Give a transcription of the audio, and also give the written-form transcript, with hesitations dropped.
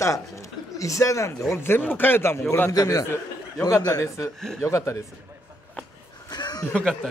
医者なんで俺全部変えたもん。これ見てみな。よかったです。よかったです。よかった。